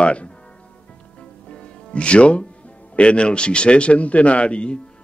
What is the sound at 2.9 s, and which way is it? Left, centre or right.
Speech, left.